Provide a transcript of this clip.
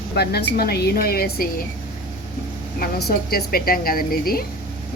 Burners మనం Eno వేసి మనం సోక్ చేసి పెట్టాం కదండి ఇది.